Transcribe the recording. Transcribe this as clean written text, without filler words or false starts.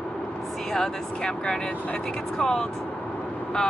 See how this campground is. I think it's called